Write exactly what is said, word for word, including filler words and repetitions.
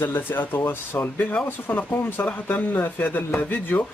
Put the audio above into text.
التي أتواصل بها. وسوف نقوم صراحة في هذا الفيديو.